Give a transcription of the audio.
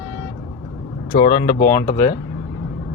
చూడండి, బాగుంటుంది.